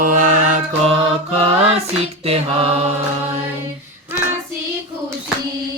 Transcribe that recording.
আ ক খ শিখতে হয়। হাসি খুশি।